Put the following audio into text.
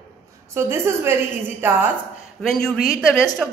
So this is very easy task. When you read the rest of